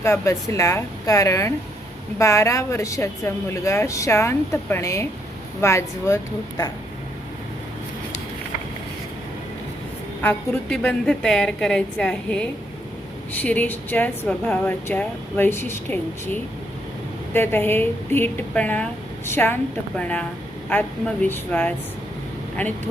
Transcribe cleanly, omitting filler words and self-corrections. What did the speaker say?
बसला, कारण 12 वर्षाचा मुलगा शांतपणे वाजवत होता. आकृतिबंध तयार करायचा आहे शिरीषच्या स्वभावाच्या वैशिष्ट्यांची. त्यात आहे धीटपणा, शांतपणा, आत्मविश्वास आणि.